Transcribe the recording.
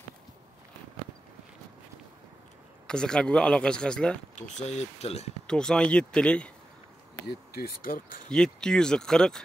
Qiziqqanga aloqa chiqasizlar. 97lik. 97lik. 740. 740.